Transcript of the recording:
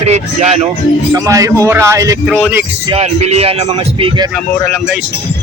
Street, yan, no? Sa may Aura Electronics, yan, bilihan ng mga speaker na mura lang, guys.